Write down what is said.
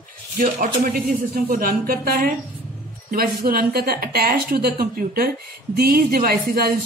जो automatically system को run करता है, डिवाइसेस को रन करता है। Attach to the computer. These devices are.